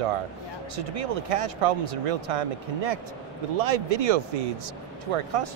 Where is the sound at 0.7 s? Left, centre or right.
Right.